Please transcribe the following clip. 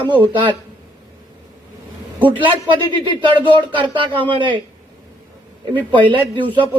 होतात. कुठल्याच पद्धतीची तडजोड करता कामा नये. हे मी पहिल्याच दिवसापासून.